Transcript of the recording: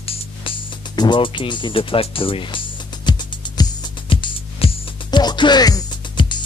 Working in the factory. Walking.